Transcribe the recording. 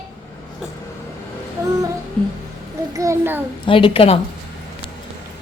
എടുക്കണം.